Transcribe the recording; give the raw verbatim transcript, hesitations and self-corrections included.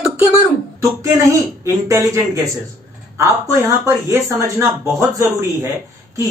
तुक्के मारूं? तुक्के नहीं, इंटेलिजेंट गेसेस। आपको यहां पर यह समझना बहुत जरूरी है कि।